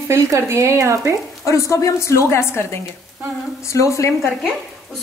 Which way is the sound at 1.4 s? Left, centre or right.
Left.